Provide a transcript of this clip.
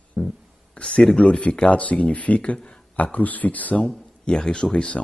Ser glorificado significa a crucifixão e a ressurreição.